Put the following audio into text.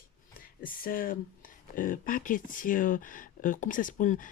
Să faceți, cum să spun,